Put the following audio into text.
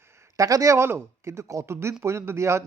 টাকা দেওয়া ভালো, কিন্তু কতদিন পর্যন্ত দেওয়া।